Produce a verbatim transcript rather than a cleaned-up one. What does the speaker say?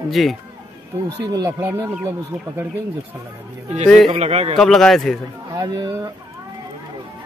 जी। तो उसी में लफड़ा में मतलब उसको पकड़ के इंजेक्शन लगा दिया। तो कब लगाया कब लगाए थे सर? आज।